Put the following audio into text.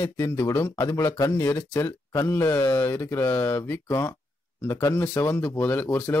தீர்ந்துவிடும். அதுபோல கண் எரிச்சல், கண்ணில் இருக்கிற வீக்கம், இந்த கண்ணு செவந்து போதல், ஒரு சில.